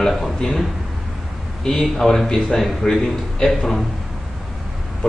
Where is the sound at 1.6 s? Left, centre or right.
Centre.